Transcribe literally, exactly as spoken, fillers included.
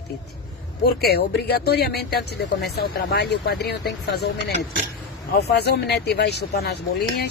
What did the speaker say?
Porque, obrigatoriamente, antes de começar o trabalho, o padrinho tem que fazer o minete. Ao fazer o minete, vai chupar nas bolinhas.